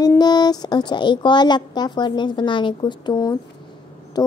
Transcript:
अच्छा एक और लगता है फर्नेस बनाने को स्टोन। तो।